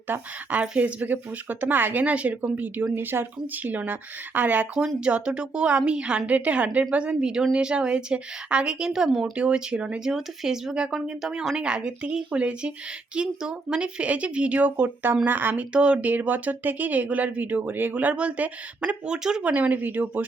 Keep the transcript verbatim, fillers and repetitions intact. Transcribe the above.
আর ফেসবুকে পোস্ট করতাম। আগে না সেরকম ভিডিওর নেশা ওরকম ছিল না, আর এখন যতটুকু আমি হান্ড্রেডে হান্ড্রেড পার্সেন্ট ভিডিওর নেশা হয়েছে, আগে কিন্তু মোটেও ছিল না। যেহেতু ফেসবুক এখন কিন্তু আমি অনেক আগের থেকেই খুলেছি, কিন্তু মানে এই যে ভিডিও করতাম না, আমি তো দেড় বছর থেকেই রেগুলার ভিডিও করি। রেগুলার বলতে মানে প্রচুর পরিমাণে ভিডিও পোস্ট।